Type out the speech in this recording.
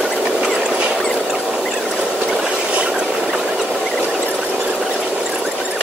(no speech)